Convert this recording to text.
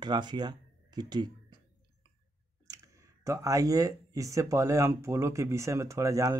ट्राफियां की टीक। तो आइए इससे पहले हम पोलो के विषय में थोड़ा जान।